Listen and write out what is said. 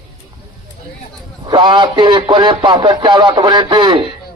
6-3-1965च्या आठवणीची.